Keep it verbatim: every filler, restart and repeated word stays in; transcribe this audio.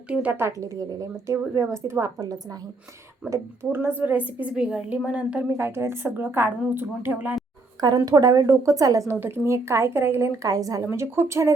त्या ताटलीत गेलेले, मग ते व्यवस्थित वापरलंच नाही, मग ते पूर्णच रेसिपीच बिघडली. मग नंतर मी काय केलं, ते सगळं काढून उचलून ठेवलं, कारण थोडा वेळ डोकं चालत नव्हतं की मी हे काय करायला गेले आणि काय झालं. म्हणजे खूप छान.